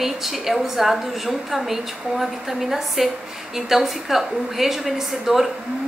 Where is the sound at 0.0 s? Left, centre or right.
Centre.